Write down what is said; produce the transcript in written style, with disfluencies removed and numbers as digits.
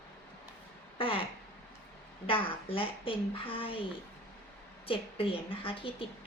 8 ดาบและเป็นไพ่7เหรียญนะคะที่ติด